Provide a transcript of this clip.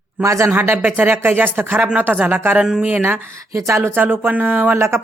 माझा हा डब्याचा रॅक काही जास्त खराब नव्हता झाला, कारण मी आहे ना हे चालू चालू पण मला.